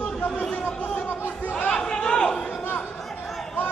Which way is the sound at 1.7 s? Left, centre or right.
Centre.